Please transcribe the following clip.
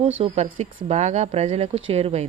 Super 6 బాగా ప్రజలకు చేరువైంది.